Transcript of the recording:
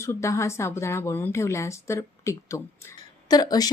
सुद्धा हा साबुदाणा बनवून ठेवल्यास तर टिकतो. तर अशा.